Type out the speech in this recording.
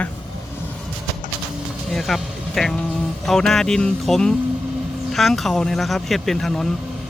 นี่ครับ แต่งเอาหน้าดินถม ทางเขาเนี่ยแหละครับเฮ็ดเป็นถนน